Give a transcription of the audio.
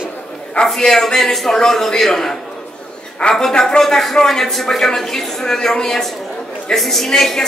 Αφιερωμένη στον Λόρδο Βύρωνα. Από τα πρώτα χρόνια της επαγγελματικής του σταδιοδρομίας και στη συνέχεια.